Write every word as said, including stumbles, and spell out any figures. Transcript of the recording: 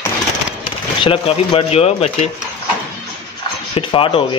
माशाअल्लाह काफ़ी बर्ड जो है बच्चे फिट फाट हो गए।